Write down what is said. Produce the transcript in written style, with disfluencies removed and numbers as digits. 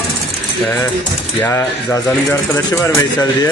He, ya Zaza'nın bir arkadaşı var Veysel diye.